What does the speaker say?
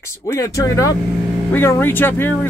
We're going to turn it up. We're going to reach up here. We're